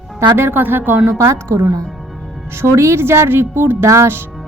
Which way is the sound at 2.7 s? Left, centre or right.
Right.